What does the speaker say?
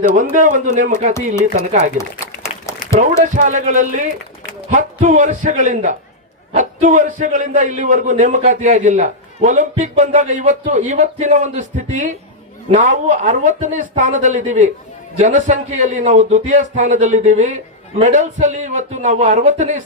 ಒಂದೇ ಒಂದು ನೇಮಕಾತಿ ಇಲ್ಲಿ ತನಕ ಆಗಿಲ್ಲ. ಪ್ರೌಢಶಾಲೆಗಳಲ್ಲಿ 10 ವರ್ಷಗಳಿಂದ ಇಲ್ಲಿವರೆಗೂ ನೇಮಕಾತಿ ಆಗಿಲ್ಲ. ಒಲಿಂಪಿಕ್ ಬಂದಾಗ ಇವತ್ತಿನ ಒಂದು ಸ್ಥಿತಿ, ನಾವು 60ನೇ ಸ್ಥಾನದಲ್ಲಿದ್ದೀವಿ. ಜನಸಂಖ್ಯೆಯಲ್ಲಿ ನಾವು ದ್ವಿತೀಯ ಸ್ಥಾನದಲ್ಲಿದ್ದೀವಿ. ಮೆಡಲ್ಸ್ ಅಲ್ಲಿ ಇವತ್ತು ನಾವು 60ನೇ.